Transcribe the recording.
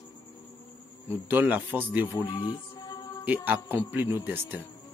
Nous donne la force d'évoluer et accomplir nos destins.